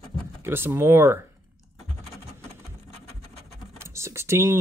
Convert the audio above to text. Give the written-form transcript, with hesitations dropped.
Give us some more. 16.